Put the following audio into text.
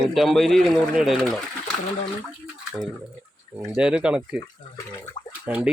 150 200-ന്റെ ഇടയിലുണ്ടാവും എന്റെ ഒരു കണക്ക്. 2.